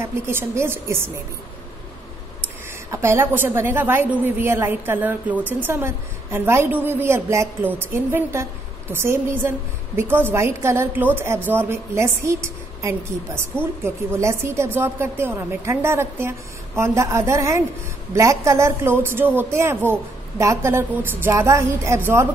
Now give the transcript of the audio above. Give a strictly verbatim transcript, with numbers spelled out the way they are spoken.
Application based इसमें भी। अब पहला क्वेश्चन बनेगा, why do we wear light colour clothes in summer and why do we wear black clothes in winter? तो same reason, because white colour clothes absorb less heat and keep us cool, क्योंकि वो less heat absorb करते हैं और हमें ठंडा रखते हैं। On the other hand black colour clothes जो होते हैं वो dark colour clothes ज्यादा हीट एब्जॉर्ब।